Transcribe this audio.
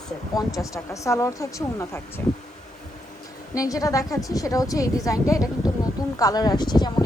50 টাকা। সালোয়ার থাকছে, ওড়না থাকছে। নেক্সট যেটা দেখাচ্ছি সেটা হচ্ছে এই ডিজাইনটা। এটা কিন্তু নতুন কালার আসছে, যেমন।